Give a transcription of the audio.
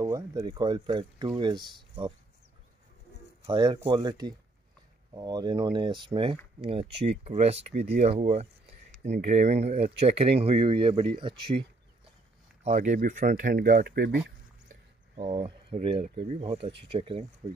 हुआ है। The recoil pad too is of higher quality और इन्होंने इसमें चीक रेस्ट भी दिया हुआ है। इंग्रेविंग चेकरिंग हुई हुई है बड़ी अच्छी, आगे भी front hand guard पे भी और रेयर पे भी बहुत अच्छी चेकरिंग हुई।